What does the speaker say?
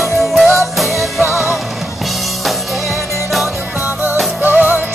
What went wrong? Standing on your mama's porch.